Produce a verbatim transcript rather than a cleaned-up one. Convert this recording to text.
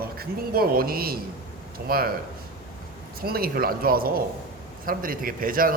금공벌 one이 정말 성능이 별로 안 좋아서 사람들이 되게 배제하는.